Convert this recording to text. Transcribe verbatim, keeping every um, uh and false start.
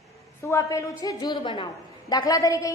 શું આપેલું છે? જૂથ બનાવો. દાખલા તરીકે.